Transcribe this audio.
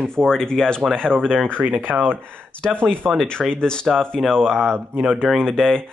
For it if you guys want to head over there and create an account. It's definitely fun to trade this stuff, you know, during the day.